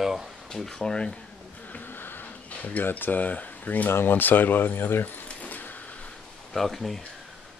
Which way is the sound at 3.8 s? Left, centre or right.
Left.